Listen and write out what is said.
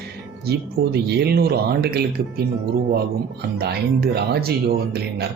இப்போது 700 ஆண்டுகளுக்கு பின் உருவாகும் அந்த 5 ராஜ யோகங்களின்.